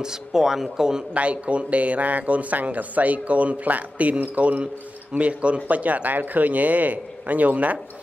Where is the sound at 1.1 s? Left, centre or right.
Right.